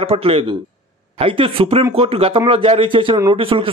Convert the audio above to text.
జరపట్లేదు. అయితే సుప్రీంకోర్టు గతంలో జారీ చేసిన నోటీసులకు